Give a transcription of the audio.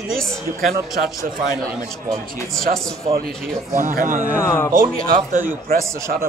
This, you cannot judge the final image quality. It's just the quality of one camera. Only after you press the shutter.